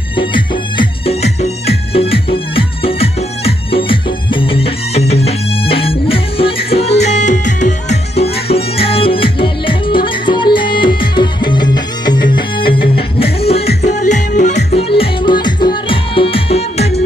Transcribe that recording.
(no speech)